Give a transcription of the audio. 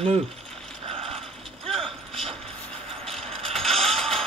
No.